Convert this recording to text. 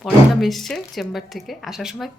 পরের এসছে চেম্বার থেকে, আসার সময়।